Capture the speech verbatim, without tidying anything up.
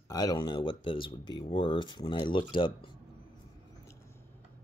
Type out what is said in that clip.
I don't know what those would be worth. When I looked up